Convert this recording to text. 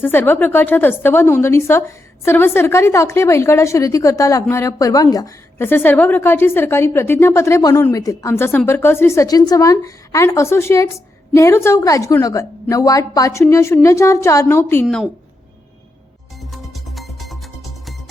सर्व प्रकारच्या दस्तवा नोंदणीसह सर्व सरकारी दाखले, बैलगाडा शर्यतीकरता लागणाऱ्या परवानग्या तसेच सर्व प्रकारची सरकारी प्रतिज्ञापत्रे बनवून मिळतील. आमचा संपर्क Shri Sachin Chavan and associates, Nehru Chowk, Rajgurunagar, 9850044939.